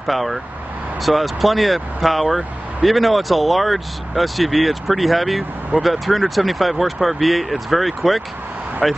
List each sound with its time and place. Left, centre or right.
0.0 s speech: centre